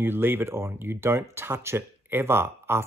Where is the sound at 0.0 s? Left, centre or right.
Right.